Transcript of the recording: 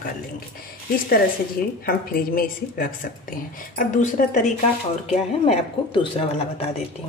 कर लेंगे। इस तरह से जी हम फ्रिज में इसे रख सकते हैं। अब दूसरा तरीका और क्या है, मैं आपको दूसरा वाला बता देती हूँ।